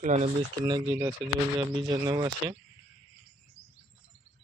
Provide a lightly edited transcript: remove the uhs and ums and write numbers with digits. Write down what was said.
પેલાને બિસ્કિટ નાખી દીધા છે, જોઈ લો, બીજા નવા છે.